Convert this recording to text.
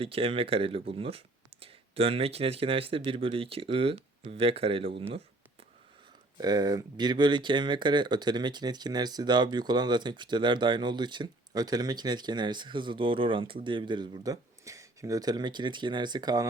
2 mv kare ile bulunur. Dönme kinetik enerjisi de 1 bölü 2 I v kare ile bulunur. 1 bölü 2 mv kare öteleme kinetik enerjisi daha büyük olan, zaten kütleler de aynı olduğu için öteleme kinetik enerjisi hızla doğru orantılı diyebiliriz burada. Şimdi öteleme kinetik enerjisi K'nın